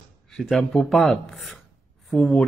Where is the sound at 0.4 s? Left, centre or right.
Centre.